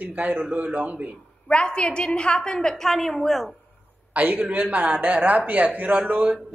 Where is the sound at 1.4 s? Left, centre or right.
Centre.